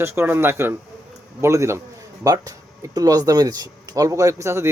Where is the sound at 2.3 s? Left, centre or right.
Right.